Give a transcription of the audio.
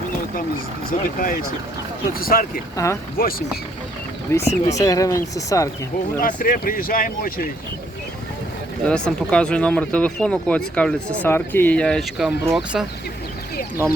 Воно там задихається. Що, цесарки? Ага. 80. 80 гривень цесарки. Богуна 3, приїжджаємо, очередь. Зараз вам показую номер телефону, кого цікавлять цесарки, є яєчка Амброкса. Номер.